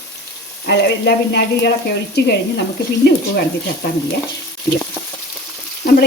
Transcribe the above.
അല്ല, എല്ലാ വിനാഗിരികളൊക്കെ ഒഴിച്ച് കഴിഞ്ഞ് നമുക്ക് പിന്നെ ഉപ്പ് വേണമെങ്കിൽ ചേർത്താൽ മതിയേ. നമ്മൾ.